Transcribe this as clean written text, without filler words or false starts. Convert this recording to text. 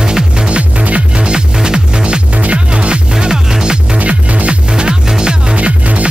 Come on, come on. Round and